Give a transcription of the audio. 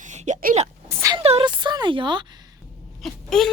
Ya Ela sen de arasana ya. Ela.